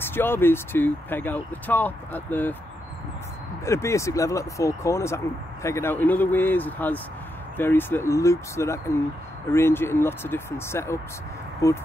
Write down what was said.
Next job is to peg out the tarp at a basic level at the four corners. I can peg it out in other ways. It has various little loops that I can arrange it in lots of different setups, but